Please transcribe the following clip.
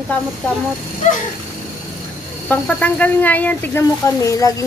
Kamot-kamot. Pangpatanggal nga yan. Tignan mo kami. Laging